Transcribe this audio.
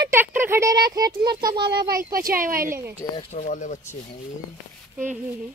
Tractor खड़े रहे खेत में, तब आवे बाइक पर चाय वाय लेके। ट्रैक्टर वाले बच्चे हैं ये।